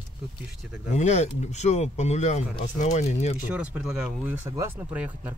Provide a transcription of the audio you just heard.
Тут пишите тогда. У меня все по нулям, Хорошо. Оснований нету. Еще раз предлагаю, вы согласны проехать?